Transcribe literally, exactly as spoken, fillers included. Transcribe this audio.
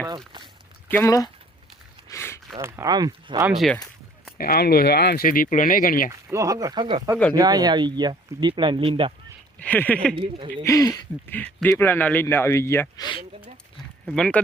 કેમલો? આમ આમ છે, આમલો છે, આમ છે દીપડો નહીં ગણ્યા. અહીંયા આવી ગયા દીપડા લીંડા, દીપડાના લીંડા આવી ગયા. બંધ કર.